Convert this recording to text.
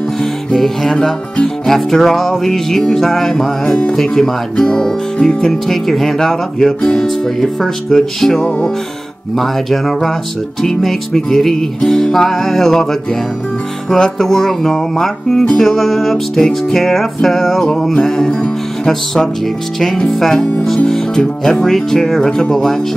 A handout, after all these years, I might think you might know. You can take your hand out of your pants for your first good show. My generosity makes me giddy. I love again. Let the world know Martin Phillipps takes care of fellow man. As subjects chained fast to every charitable action.